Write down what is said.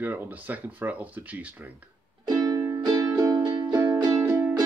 On the second fret of the G string.